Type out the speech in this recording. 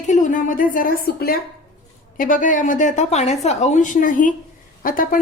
देखील उन्हामध्ये जरा सुकल्या. हे बघा, यामध्ये आता पाण्याचा अंश नाही. आता आपण